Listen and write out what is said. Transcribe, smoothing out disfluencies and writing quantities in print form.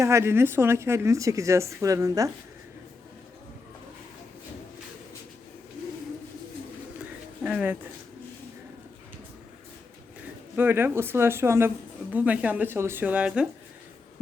Halini, sonraki halini çekeceğiz buranın da. Evet. Böyle ustalar şu anda bu mekanda çalışıyorlardı.